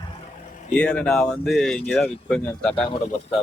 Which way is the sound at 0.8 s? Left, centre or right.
Centre.